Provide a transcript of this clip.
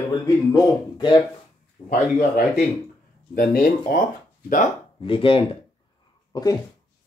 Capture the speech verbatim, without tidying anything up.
There will be no gap while you are writing the name of the ligand. Okay.